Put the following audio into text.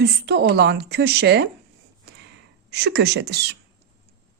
Üstte olan köşe şu köşedir.